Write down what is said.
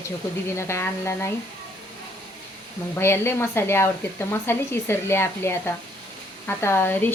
छोकू दिदीनं काय आणला नाही. मग भैयाला लय मसाले आवडते, तर मसालेच विसरले आपले आता. आता.